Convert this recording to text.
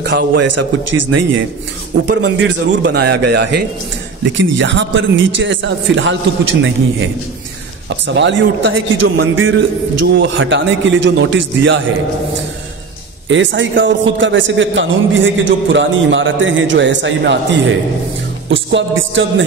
रखा हुआ ऐसा कुछ चीज़ नहीं है। ऊपर मंदिर ज़रूर बनाया गया है, लेकिन यहाँ पर नीचे ऐसा फ़िलहाल तो कुछ नहीं है। अब सवाल ये उठता है कि जो मंदिर जो हटाने के लिए जो नोटिस दिया है एएसआई का, और ख़ुद का वैसे भी एक कानून भी है कि जो पुरानी इमारतें हैं जो एएसआई में आती है उसको आप डिस्टर्ब नहीं।